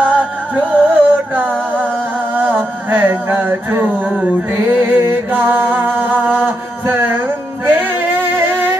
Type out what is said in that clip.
छूटा है न छूटेगा संगे।